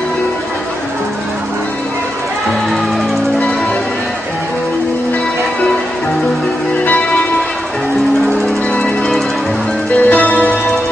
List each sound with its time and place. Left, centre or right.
6.8 s music: left
8.4 s music: centre
9.9 s music: left